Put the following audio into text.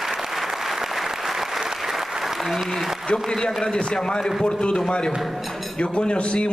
E eu queria agradecer a Mário por tudo, Mário. Eu conheci.